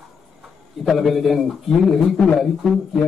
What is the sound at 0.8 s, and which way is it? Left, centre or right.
A man's voice, centre.